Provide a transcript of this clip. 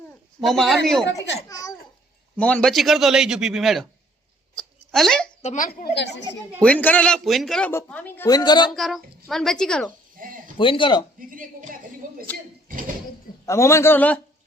મોમા આમ્યો. મોમાન બચી કરતો લઈ જુ પીપી મેડો. અલે. તો મન કોણ કરશે? પુઈન કરો, લો પુઈન કરો, પુઈન કરો. મન કરો, મન બચી કરો. પુઈન કરો. આ મોમાન કરો લો.